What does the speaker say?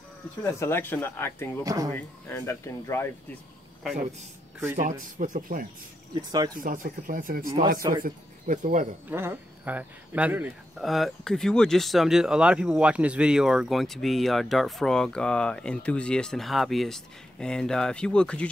It's really a selection acting locally and that can drive this kind of crazy. Starts with the plants. It starts with the plants, and it starts with the weather. Uh-huh. All right, Matthew, if you would, just a lot of people watching this video are going to be dart frog enthusiasts and hobbyists, and if you would, could you